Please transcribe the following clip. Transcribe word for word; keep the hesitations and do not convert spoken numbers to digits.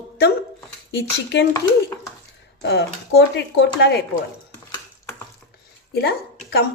మొత్తం ఈ చికెన్కి కోట్ కోట్లాగా అయిపోవాలి. ఇలా కం.